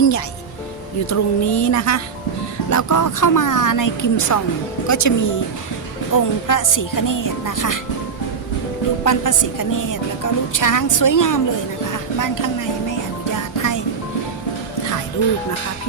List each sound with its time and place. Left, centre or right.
1.1 s a woman's voice: left
9.0 s a woman's voice: left
13.6 s music: left